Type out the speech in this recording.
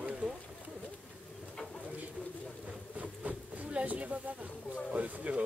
Oula, je les vois pas par contre.